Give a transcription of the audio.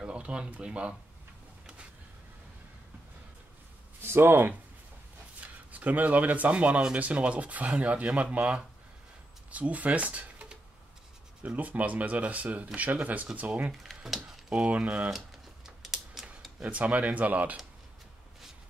Also auch dran, prima. So, das können wir jetzt auch wieder zusammenbauen, aber mir ist hier noch was aufgefallen. Hier hat jemand mal zu fest den Luftmassenmesser, die Schelle festgezogen. Und jetzt haben wir den Salat.